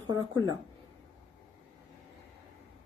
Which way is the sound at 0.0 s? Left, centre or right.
Centre.